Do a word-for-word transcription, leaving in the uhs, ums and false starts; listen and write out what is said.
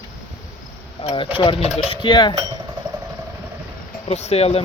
Е, Чорні дошки просили.